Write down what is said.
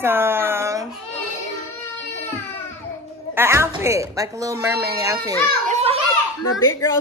An outfit, like a little mermaid outfit. The big girls.